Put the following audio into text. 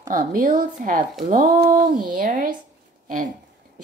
Mules have long ears and